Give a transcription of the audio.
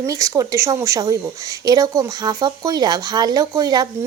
Mix করতে সমস্যা হইব। এরকম হাফ হাফ কইরা ভালো কইরা।